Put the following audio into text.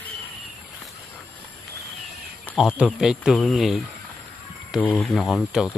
Ob tug peb tug, tus nyuam qhuav caum tus.